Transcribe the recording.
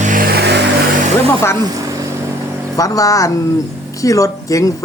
เริ่มมาฝัน ฝันว่าอันขี่รถเก๋ง